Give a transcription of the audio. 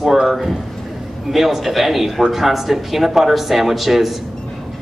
Were meals, if any, were constant peanut butter sandwiches.